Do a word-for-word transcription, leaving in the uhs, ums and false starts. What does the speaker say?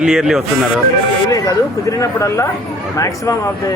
Yearly వస్తున్నారు? Yearly కాదు, కుదిరినప్పుడల్లా maximum of the.